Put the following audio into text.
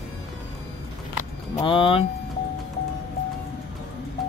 Come on.